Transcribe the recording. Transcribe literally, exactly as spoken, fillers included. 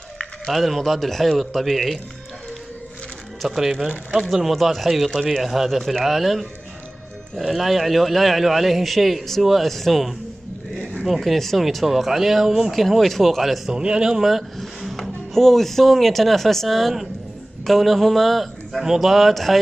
هذا المضاد الحيوي الطبيعي تقريبا أفضل مضاد حيوي طبيعي هذا في العالم، لا يعلو، لا يعلو عليه شيء سوى الثوم. ممكن الثوم يتفوق عليها وممكن هو يتفوق على الثوم، يعني هما هو والثوم يتنافسان كونهما مضاد حيوي.